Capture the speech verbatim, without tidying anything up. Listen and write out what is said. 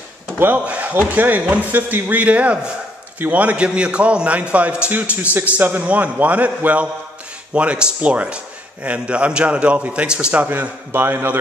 Well, okay, one fifty Reed Avenue. If you want to give me a call, nine five two, two six seven one. Want it? Well, want to explore it. And uh, I'm John Adolfi. Thanks for stopping by another.